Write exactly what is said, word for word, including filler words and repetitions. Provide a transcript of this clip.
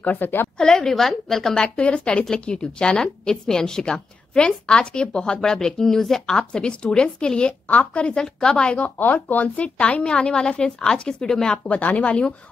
कर सकते हैं। Hello everyone, welcome back to your Study Select YouTube channel. It's me Anshika. Friends, आज का ये बहुत बड़ा ब्रेकिंग न्यूज है आप सभी स्टूडेंट्स के लिए। आपका रिजल्ट कब आएगा और कौन से टाइम में आने वाला है, फ्रेंड्स आज के इस वीडियो में आपको बताने वाली हूँ।